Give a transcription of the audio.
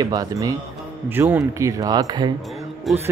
बाद में जो उनकी राख है उसे।